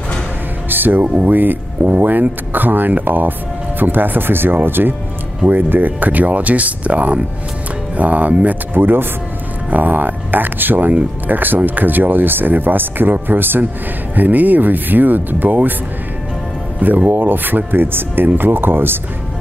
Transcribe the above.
So we went kind of from pathophysiology with the cardiologist, Matt Budoff, excellent, excellent cardiologist and a vascular person, and he reviewed both the role of lipids in glucose.